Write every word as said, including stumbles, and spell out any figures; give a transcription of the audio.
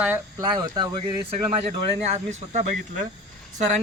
Ply होता वगैरे सगळं माझ्या डोळ्याने आज मी स्वतः बघितलं. सरांनी.